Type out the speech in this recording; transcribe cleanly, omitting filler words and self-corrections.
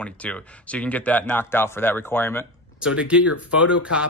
So you can get that knocked out for that requirement. So to get your photocopy